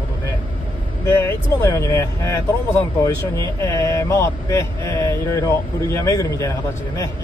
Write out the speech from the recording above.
ことで、でいつものようにね、トロンボさんと一緒に、回って、いろいろ古着屋巡りみたいな形でね。